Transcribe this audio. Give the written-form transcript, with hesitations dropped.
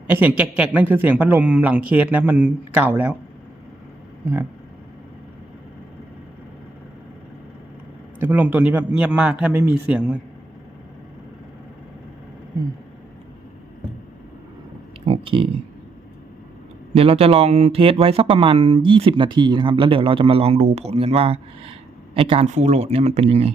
ไอเสียงแกกๆนั่นคือเสียงพัดลมหลังเคสนะ มันเก่าแล้ว นะครับ แต่พัดลมตัวนี้แบบเงียบมากแทบไม่มีเสียงเลย โอเค เดี๋ยวเราจะลอง test ไว้สักประมาณ 20 นาทีนะครับ แล้วเดี๋ยวเราจะมาลองดูผลกันว่า ไอการ full load เนี่ยมันเป็นยังไง